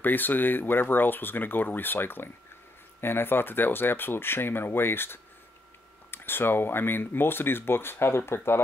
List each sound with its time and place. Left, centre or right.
0.0 s speech: left